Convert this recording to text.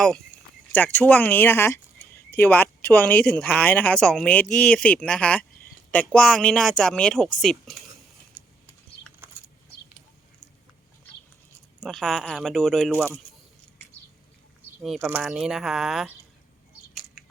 จากช่วงนี้นะคะ ที่วัดช่วงนี้ถึงท้ายนะคะ2เมตร20นะคะ แต่กว้างนี่น่าจะเมตร60นะคะมาดูโดยรวม นี่ประมาณนี้นะคะ